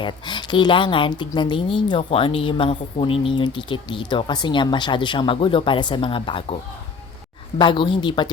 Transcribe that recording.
Kailangan tignan din ninyo kung ano yung mga kukunin ninyong ticket dito kasi nga masyado siyang magulo para sa mga bago. Bagong hindi pa.